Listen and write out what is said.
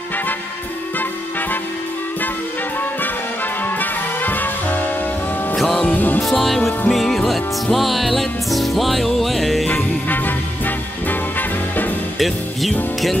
Come fly with me, let's fly away. If you can.